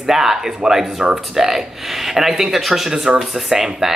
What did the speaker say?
That is what I deserve today. And I think that Trisha deserves the same thing.